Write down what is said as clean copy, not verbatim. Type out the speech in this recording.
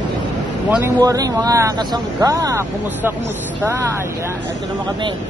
Morning, morning mga kasangga. Kumusta, kumusta? Ayan, ito naman kami.